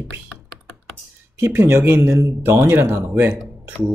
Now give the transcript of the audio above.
pp는 여기 있는 done이란 단어. 왜? To.